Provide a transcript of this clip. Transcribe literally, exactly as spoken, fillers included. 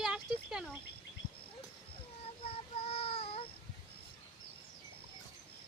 আসছিস কেন? বাবা।